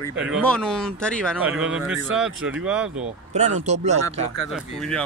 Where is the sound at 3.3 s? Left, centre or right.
Right.